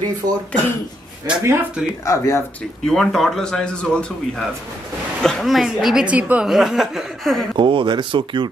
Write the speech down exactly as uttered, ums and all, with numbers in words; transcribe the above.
Three, four. Three. Yeah, we have three. Ah, we have three. You want toddler sizes also? We have. Mine will be cheaper. Oh, that is so cute.